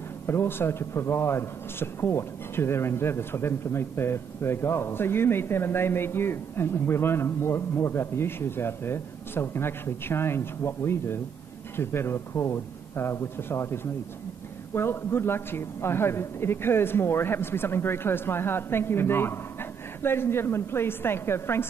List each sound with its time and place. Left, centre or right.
0.3 s a man's voice: left